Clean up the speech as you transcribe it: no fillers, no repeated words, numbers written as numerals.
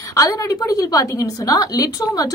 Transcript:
அதன் அடிப்படையில் பாத்தீங்கன்னு சொன்னா லிட்ரோ மற்றும்